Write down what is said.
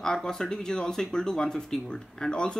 R cos 30, which is also equal to 150 volt. And also